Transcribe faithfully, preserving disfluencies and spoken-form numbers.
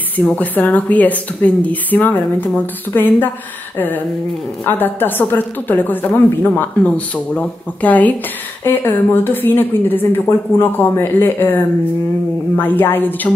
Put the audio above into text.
Questa lana qui è stupendissima, veramente molto stupenda, ehm, adatta soprattutto alle cose da bambino, ma non solo, ok? È eh, molto fine, quindi ad esempio qualcuno come le ehm, magliaie, diciamo.